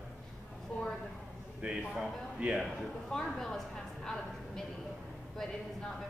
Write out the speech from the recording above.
For the farm bill? Yeah. The farm bill has passed out of the committee, but it has not been